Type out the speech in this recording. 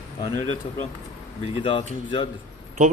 Yani öyle toprağım. Bilgi dağıtımı güzeldir.